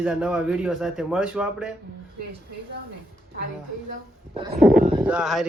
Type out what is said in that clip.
બીજા નવા વીડિયો સાથે મળશું આપણે. ફ્રેશ થઈ જાવ ને, સારી થઈ જાવ. હારી.